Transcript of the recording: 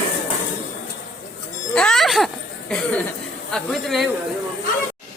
આ કૂતરું આવ્યું.